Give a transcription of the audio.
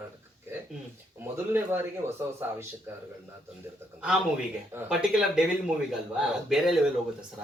ಕರ್ನಾಟಕಕ್ಕೆ ಮೊದಲನೇ ಬಾರಿಗೆ ಹೊಸ ಹೊಸ ಆವಿಷ್ಕಾರಗಳನ್ನ ತಂದಿರ್ತಕ್ಕಂಥ. ಆ ಮೂವಿಗೆ, ಪರ್ಟಿಕ್ಯುಲರ್ ಡೆವಿಲ್ ಮೂವಿಗಲ್ವಾ, ಅದು ಬೇರೆ ಲೆವೆಲ್ ಹೋಗುತ್ತೆ ಸರ್.